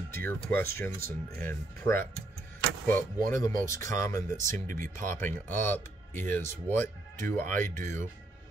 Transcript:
Deer questions and prep, but one of the most common that seem to be popping up is, what do I do?